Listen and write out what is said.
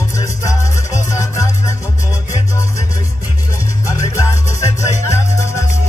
Está su esposa Nata componiéndose el vestido, arreglándose el peinado.